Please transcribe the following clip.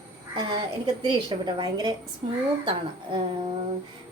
എനിക്കൊത്തിരി ഇഷ്ടപ്പെട്ടു. ഭയങ്കര സ്മൂത്താണ്.